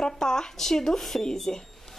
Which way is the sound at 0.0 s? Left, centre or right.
Centre.